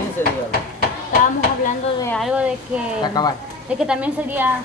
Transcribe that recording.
Estábamos hablando de algo de que también sería.